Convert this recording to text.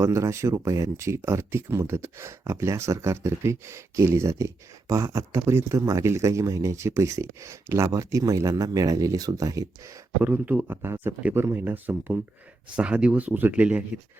1500 रुपयांची आर्थिक मदत आपल्या सरकारतर्फे केली जाते. पहा, आत्तापर्यंत मागील काही महिन्याचे पैसे लाभार्थी महिलांना मिळालेले सुद्धा आहेत, परंतु आता सप्टेंबर महिना संपून 6 दिवस उजडलेले आहेत.